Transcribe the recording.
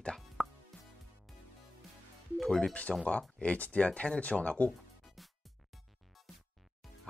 돌비 비전과 HDR10을 지원하고.